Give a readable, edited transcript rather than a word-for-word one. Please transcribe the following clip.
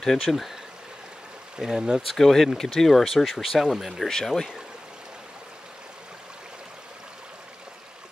Attention. And let's go ahead and continue our search for salamanders, shall we?